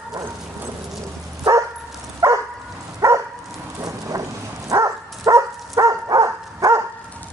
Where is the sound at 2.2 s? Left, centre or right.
Right.